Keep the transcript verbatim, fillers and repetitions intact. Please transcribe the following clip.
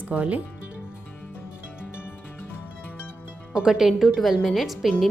ఒక ten to twelve minutes పిండిని.